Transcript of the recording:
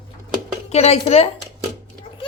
কেডা আইছে রে?